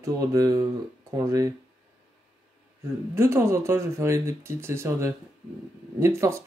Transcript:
Tour de congé. De temps en temps, je ferai des petites sessions de Need for Speed.